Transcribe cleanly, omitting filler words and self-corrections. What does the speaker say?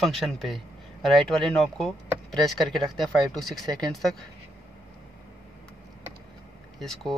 Function पे right वाले knob को प्रेस करके रखते हैं 5 to 6 seconds तक। इसको।